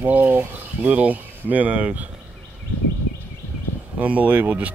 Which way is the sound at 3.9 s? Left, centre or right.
Right.